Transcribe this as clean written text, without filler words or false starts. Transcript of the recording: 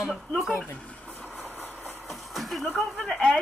Look Dude, look over the edge.